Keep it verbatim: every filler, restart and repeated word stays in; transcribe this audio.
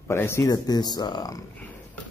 But I see that this um,